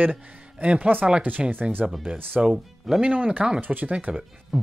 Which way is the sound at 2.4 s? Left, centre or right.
Right.